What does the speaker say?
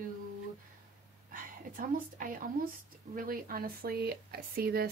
I almost really honestly see this.